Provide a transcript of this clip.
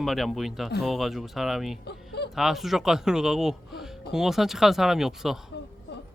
마리 안 보인다. 더워가지고 사람이 다 수족관으로 가고 공원 산책하는 사람이 없어.